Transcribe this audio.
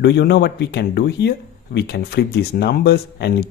Do you know what we can do here? We can flip these numbers and it